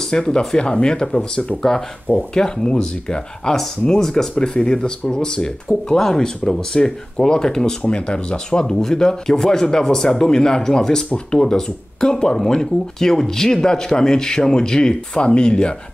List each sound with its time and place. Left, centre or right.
0.1 s speech: centre